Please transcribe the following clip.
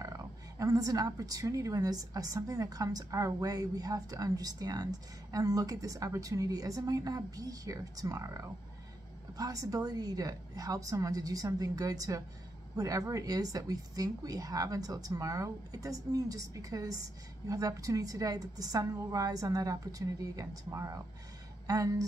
And when there's an opportunity, when there's something that comes our way, we have to understand and look at this opportunity as it might not be here tomorrow. A possibility to help someone, to do something good, to whatever it is that we think we have until tomorrow, it doesn't mean just because you have the opportunity today that the sun will rise on that opportunity again tomorrow. And